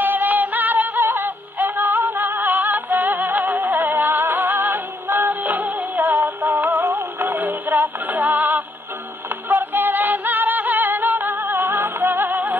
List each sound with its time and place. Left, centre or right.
0.0 s music: right